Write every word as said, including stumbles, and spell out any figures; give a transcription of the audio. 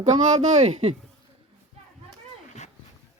ماردا اوئے۔